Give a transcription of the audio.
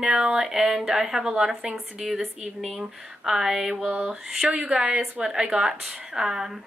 Now, and I have a lot of things to do this evening. I will show you guys what I got.